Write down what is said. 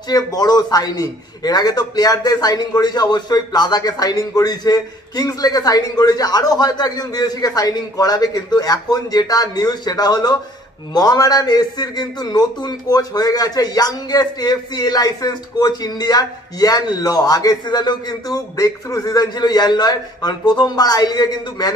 সবচেয়ে বড় সাইনিং। এর আগে তো প্লেয়ারদের সাইনিং করেছে, অবশ্যই প্লাজাকে সাইনিং করেছে, কিংসলেকে সাইনিং করেছে, আরো হয়তো একজন বিদেশিকে সাইনিং করাবে। কিন্তু এখন যেটা নিউজ সেটা হলো মোহামেডান এসসির কিন্তু নতুন কোচ হয়ে গেছে youngest AFC A licensed coach ইন্ডিয়ার ইয়ান ল। আগের সিজনেও কিন্তু break through season ছিল ইয়ান লয়ের, কারণ প্রথমবার আই লিগে কিন্তু।